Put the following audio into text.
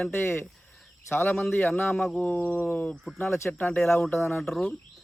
అంటే చాలామంది అన్న మాకు పుట్నాల చెట్టు అంటే ఎలా ఉంటుందని అంటారు.